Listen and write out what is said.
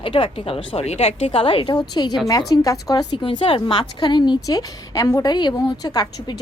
এটাও একটি colour, sorry এটা একটি কালার। এটা হচ্ছে এই যে ম্যাচিং কাজ করা সিকোয়েন্সের, আর মাঝখানে নিচে এমব্রয়ডারি এবং হচ্ছে কারচুপির।